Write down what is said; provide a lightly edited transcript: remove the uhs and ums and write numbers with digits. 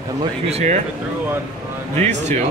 And look who's here. These two.